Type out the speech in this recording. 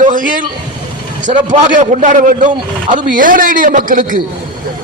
வகையில் சிறப்பாக கொண்டாட வேண்டும். அதுவும் ஏழை எளிய மக்களுக்கு.